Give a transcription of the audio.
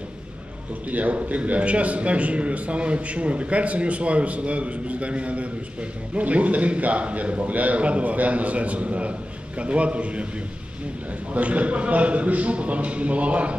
То, что я употребляю. В частности, также основное, почему это кальций не усваивается, да, то есть без витамина D, то есть поэтому. Ну, витамин К я добавляю. К2 обязательно, да. К2 тоже я пью. Даже допишу, потому что немаловажно.